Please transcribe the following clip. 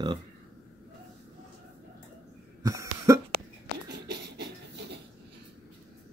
No.